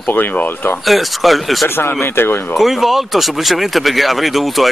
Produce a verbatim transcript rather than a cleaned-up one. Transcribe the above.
Coinvolto, Eh, personalmente coinvolto. Coinvolto semplicemente perché avrei dovuto